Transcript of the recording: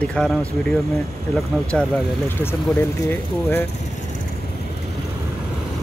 दिखा रहा हूँ इस वीडियो में। लखनऊ चारबाग रेलवे स्टेशन को डेल के वो है।